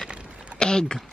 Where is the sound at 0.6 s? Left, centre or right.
Centre.